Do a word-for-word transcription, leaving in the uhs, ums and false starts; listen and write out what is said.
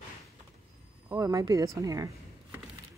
Oh, it might be this one here.